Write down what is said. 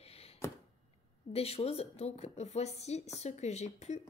des choses. Donc voici ce que j'ai pu